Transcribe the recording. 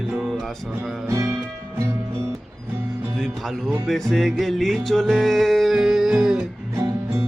আশা। তুই ভালোবেসে গেলি চলে।